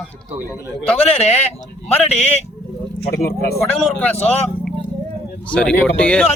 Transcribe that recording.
ತೊಗಲೇರೆ, ಮರಡಿ, Kodaganur cross. ಸರಿ, ಒಟ್ಟಿಗೆ.